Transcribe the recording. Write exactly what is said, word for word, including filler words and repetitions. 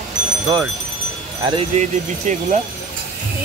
দশ। আর এই যে এই যে বিচে এগুলা?